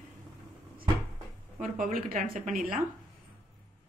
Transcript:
ஒரு பவுலுக்கு ட்ரான்ஸ்ஃபர் பண்ணிடலாம்.